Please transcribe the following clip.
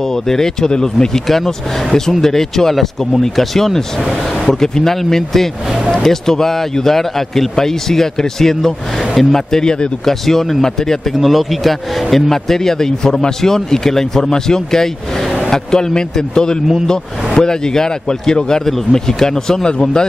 Derecho de los mexicanos es un derecho a las comunicaciones, porque finalmente esto va a ayudar a que el país siga creciendo en materia de educación, en materia tecnológica, en materia de información, y que la información que hay actualmente en todo el mundo pueda llegar a cualquier hogar de los mexicanos. Son las bondades.